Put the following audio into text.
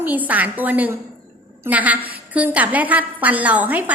มีสารตัวหนึ่ง นะคะคืนกลับแร่ธาตุฟันเราให้ฟัน